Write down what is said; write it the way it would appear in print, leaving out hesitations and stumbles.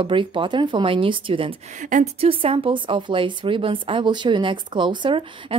Fabrique pattern for my new student, and two samples of lace ribbons I will show you next closer. And